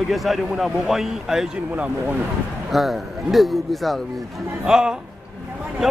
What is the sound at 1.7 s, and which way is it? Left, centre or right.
Speech, centre.